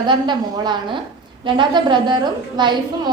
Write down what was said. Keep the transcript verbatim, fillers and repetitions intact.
ബ്രദറിന്റെ മോളാണ്. രണ്ടാമത്തെ ബ്രദറും വൈഫും.